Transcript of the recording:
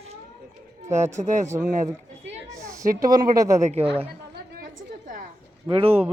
ಹಚ್ಚುತ್ತೆ ಸುಮ್ಮನೆ. ಅದಕ್ಕೆ ಸಿಟ್ಟು ಬಂದ್ಬಿಟ್ಟೈತೆ ಅದಕ್ಕೆ ಇವಾಗ. ಬಿಡು.